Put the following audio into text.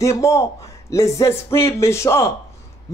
démons, les esprits méchants.